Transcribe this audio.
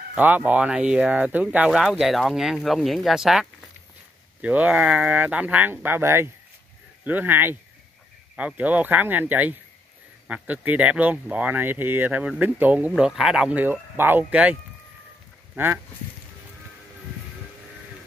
Đó, bò này tướng cao ráo dài đòn nha, lông nhuyễn da sát, chữa 8 tháng 3B, lứa 2, bao chữa bao khám nha anh chị. Mặt cực kỳ đẹp luôn. Bò này thì đứng chuồng cũng được, thả đồng thì bao ok. Đó.